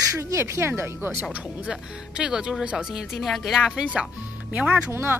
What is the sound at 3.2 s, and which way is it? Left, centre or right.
Speech, centre.